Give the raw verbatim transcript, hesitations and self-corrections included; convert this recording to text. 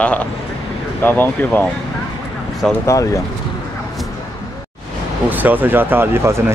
Tá bom que vamos. O Celta tá ali, ó. O Celta já tá ali fazendo a